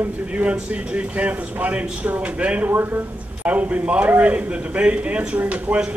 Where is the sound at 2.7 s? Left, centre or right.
Right.